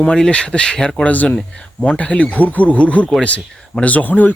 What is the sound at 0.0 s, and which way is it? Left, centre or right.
Speech, centre.